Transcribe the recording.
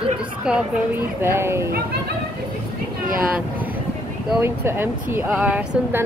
Discovery Bay. Yan. Going to MTR. Sundan.